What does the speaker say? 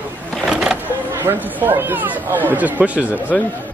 24, this is our. It just pushes it, see?